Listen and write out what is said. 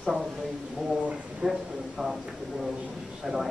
Some of the more desperate parts of the world that I